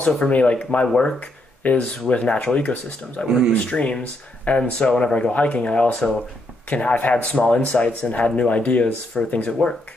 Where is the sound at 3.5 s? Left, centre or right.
Left.